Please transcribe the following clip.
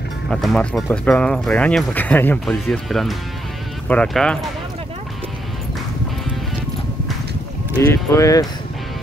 A tomar fotos. Espero no nos regañen porque hay un policía esperando por acá. Y pues.